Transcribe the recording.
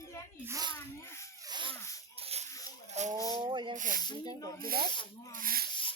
โอ้ย ยังเห็นอยู่ ยังเห็นอยู่เด้อ